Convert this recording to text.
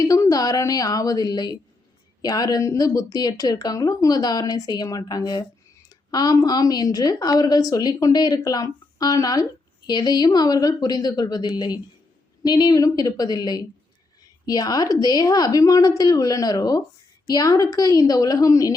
சிறிதும் தாரணை ஆவதில்லை. யார் வந்து புத்தியற்று இருக்காங்களோ அவங்க தாரணை செய்ய மாட்டாங்க. ஆம் ஆம் என்று அவர்கள் சொல்லிக்கொண்டே இருக்கலாம். ஆனால் எதையும் அவர்கள் புரிந்து கொள்வதில்லை, நினைவிலும் இருப்பதில்லை. யார் தேக அபிமானத்தில் உள்ளனரோ, யாருக்கு இந்த உலகம்